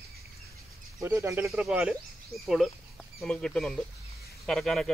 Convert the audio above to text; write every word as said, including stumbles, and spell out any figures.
ഒരു രണ്ട് ലിറ്റർ പാല് ഇപ്പോൾ നമുക്ക് കിട്ടുന്നുണ്ട്. കറക്കാനൊക്കെ.